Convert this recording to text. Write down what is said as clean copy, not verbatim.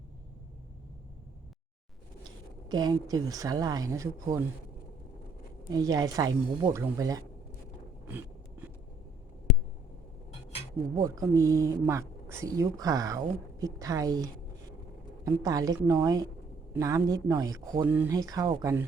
แกงจืดสาหร่ายนะทุกคน ยายใส่หมูบดลงไปแล้ว หมูบดก็มีหมักซีอิ๊วขาวพริกไทย น้ำตาลเล็กน้อย น้ำนิดหน่อยคนให้เข้ากัน